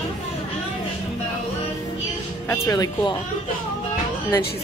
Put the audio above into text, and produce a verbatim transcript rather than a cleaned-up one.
That's really cool. And then she's